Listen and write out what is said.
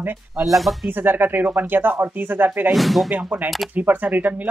हमने लगभग 30,000 का ट्रेड ओपन किया था और 30,000 पे गाइस दो पे हमको 93% रिटर्न मिला।